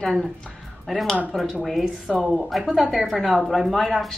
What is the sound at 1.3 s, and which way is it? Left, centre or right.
A woman's voice, centre.